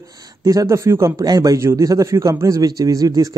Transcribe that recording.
These are the few companies, and Baiju. These are the few companies which visit this.